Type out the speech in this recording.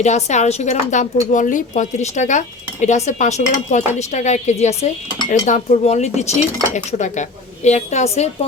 এটা আছে 250 গ্রাম, দাম পড়বে অনলি 35 টাকা। এটা আছে 500 গ্রাম, 45 টাকা, 1 কেজি আছে, এটার দাম পড়বে অনলি দিচ্ছি 100 টাকা। এই একটা আছে।